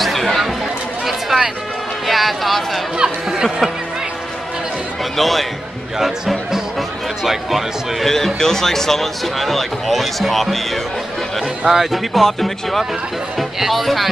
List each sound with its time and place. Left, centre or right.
0.0 s a sound: centre
1.3 s speech: centre
2.0 s speech: centre
3.0 s speech: centre
5.1 s speech: centre
5.9 s speech: centre
8.0 s speech: centre